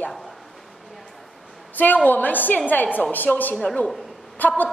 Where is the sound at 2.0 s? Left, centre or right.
Left.